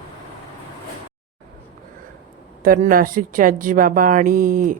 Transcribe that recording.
तर नाशिकचे आजी बाबा आणि.